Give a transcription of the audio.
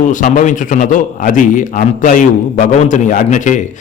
సంభవించుచున్నదో అది అంతయు భగవంతుని ఆజ్ఞచే.